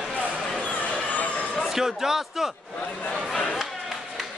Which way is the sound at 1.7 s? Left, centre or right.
Centre.